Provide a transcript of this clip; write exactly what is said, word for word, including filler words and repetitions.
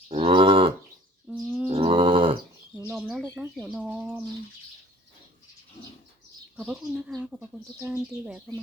อืม หิวนมนะลูกเนาะหิวนม ขอบพระคุณนะคะ ขอบพระคุณทุกท่านที่แวะเข้ามา